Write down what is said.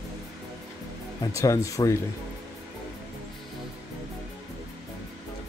and turns freely.